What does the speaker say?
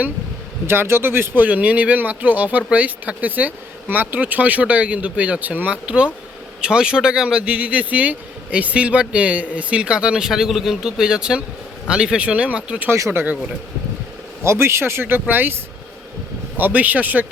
যার যত পিস প্রয়োজন নিয়ে নেবেন। মাত্র অফার প্রাইস থাকতেছে মাত্র 600 টাকা কিন্তু পেয়ে যাচ্ছেন। মাত্র 600 টাকা আমরা দিয়ে দিতেছি এই সিলভার সিল্ক কাতানের শাড়িগুলো কিন্তু পেয়ে যাচ্ছেন আলি ফ্যাশনে মাত্র 600 টাকা করে। অবিশ্বাস্য একটা প্রাইস, অবিশ্বাস্য একটা।